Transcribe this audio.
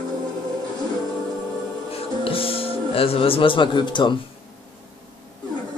Also, was muss man geübt haben?